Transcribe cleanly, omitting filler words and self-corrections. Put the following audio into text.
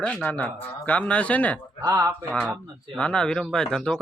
ના ના, ગામના છે ને? હા, આપણે હા. ગામના જ છે. ના ના, વિરમભાઈ ધંધો.